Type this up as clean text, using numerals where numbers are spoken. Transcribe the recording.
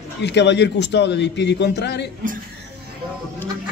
Il cavalier custode dei piedi contrari.